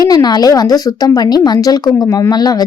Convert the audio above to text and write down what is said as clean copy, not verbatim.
நாளே வந்து சுத்தம் பண்ணி மஞ்சள் குங்குமம் எல்லாம்.